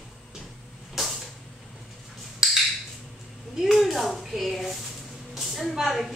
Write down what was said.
You don't care. Doesn't bother.